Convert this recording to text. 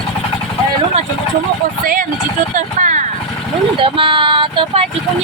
Lub no tsuas muaj kua xeb, nws tsis tshua tawg paj. Lub ntawd mas tawg paj tsis kuj.